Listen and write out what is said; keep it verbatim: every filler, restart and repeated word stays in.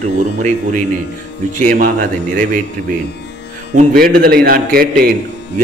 ஒரு முறை கூறினேன், நிச்சயமாக அதை நிறைவேற்றுவேன். உன் வேண்டுதலை நான் கேட்டேன்.